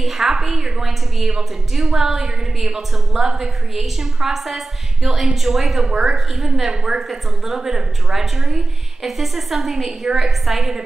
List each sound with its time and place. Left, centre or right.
0.0 s a woman's voice: centre
5.9 s a woman's voice: centre
6.1 s a woman's voice: centre